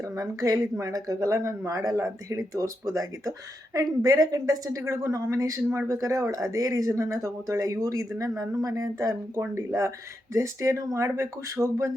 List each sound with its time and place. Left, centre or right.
0.0 s speech: right